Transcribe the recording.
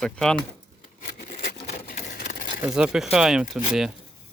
Стакан. Запихаємо туди.